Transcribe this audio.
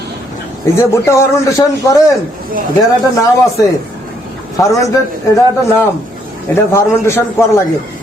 এই যে ভুট্টা ফার্মেন্টেশন করেন, এটার একটা নাম আছে, ফার্মেন্টেড, এটা একটা নাম, এটা ফার্মেন্টেশন করা লাগে।